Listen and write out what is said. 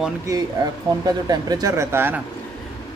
phone का जो temperature रहता है ना,